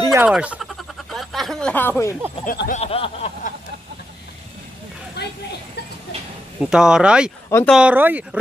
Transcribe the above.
3 hours. Matanglawin. Ang taray! Ang taray!